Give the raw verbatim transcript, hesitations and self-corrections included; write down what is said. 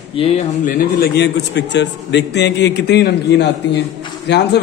ये हम लेने भी लगी हैं कुछ पिक्चर्स, देखते हैं कि ये कितनी नमकीन आती हैं। ध्यान से।